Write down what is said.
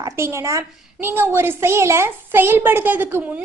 பார்த்தீங்கன்னா நீங்க ஒரு செயலை செயல்படுத்துறதுக்கு.